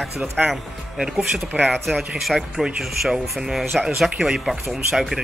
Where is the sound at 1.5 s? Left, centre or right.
Centre.